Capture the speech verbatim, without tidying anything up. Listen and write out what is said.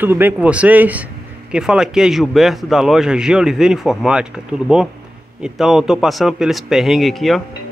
Tudo bem com vocês? Quem fala aqui é Gilberto da loja G Oliveira Informática, tudo bom? Então eu tô passando por esse perrengue aqui, ó.